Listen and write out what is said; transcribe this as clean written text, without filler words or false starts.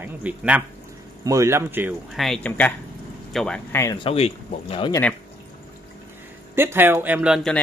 Việt Nam 15 triệu 200k cho bản 256 GB bộ nhớ nha anh em. Tiếp theo em lên cho anh.